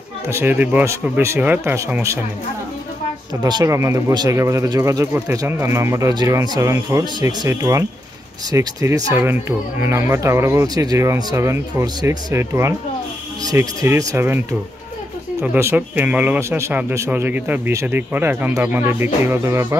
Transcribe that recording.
তা সে যদি বয়স্ক বেশি হয় তার সমস্যা নেই। তো দর্শক, আপনাদের বৈশাখী আপার সাথে যোগাযোগ করতে চান তার নাম্বারটা 01746816372। আমি নাম্বারটা আবারও বলছি, 01746816372। তো দর্শক, প্রেম ভালোবাসা, সাহায্য সহযোগিতা, বিয়ে শাদী করা একান্ত আপনাদের ব্যক্তিগত ব্যাপার।